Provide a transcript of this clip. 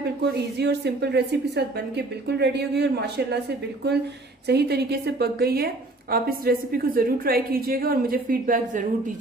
बिल्कुल इजी और simple recipe साथ बन के बिल्कुल रेडी हो गई और माशाल्लाह से बिल्कुल सही तरीके से पक गई है। आप इस रेसिपी को ज़रूर ट्राई कीजिएगा और मुझे फीडबैक ज़रूर दीजिएगा।